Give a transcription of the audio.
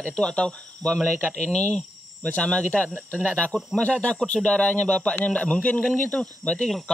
Itu atau bahwa malaikat ini bersama kita tidak takut. Masa takut saudaranya, bapaknya, tidak mungkin kan gitu. Berarti.